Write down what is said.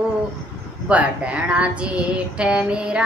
बडणा जेठ मेरा।